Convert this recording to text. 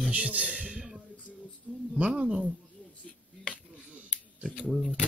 Значит, манул. Такой вот.